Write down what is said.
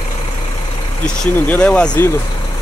O destino dele é o asilo.